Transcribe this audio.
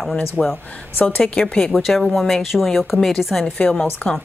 One as well. So take your pick, whichever one makes you and your committees, honey, feel most comfortable.